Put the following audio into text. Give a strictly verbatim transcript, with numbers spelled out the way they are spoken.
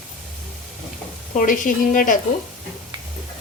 थोडीशी हिंग टाकू.